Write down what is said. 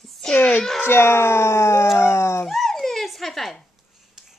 Good job. Goodness. High five.